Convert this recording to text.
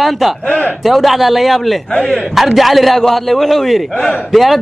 Maanta see u dhacdaa la yaab leh. Cabdi Cali Raag oo hadlay wuxuu yidhi.